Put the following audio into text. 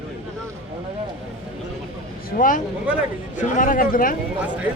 Shiva cinema కడుతురా.